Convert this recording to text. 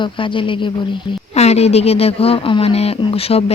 কাজে লেগে পড়ি। আর এদিকে দেখো মানে সব।